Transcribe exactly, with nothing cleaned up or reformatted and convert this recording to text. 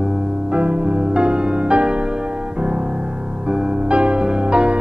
(no speech)